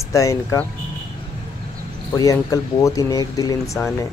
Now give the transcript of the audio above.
है इनका। और ये अंकल बहुत ही नेक दिल इंसान है।